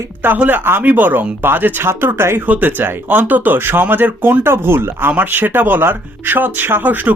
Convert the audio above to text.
তাহলে আমি বরং বাজে ছাত্রটাই হতে চাই। অন্তত সমাজের কোনটা ভুল আমার সেটা বলার সৎ সাহসটুকু।